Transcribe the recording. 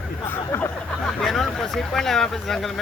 બેનો પછી પણ લેવા પછી જંગલ.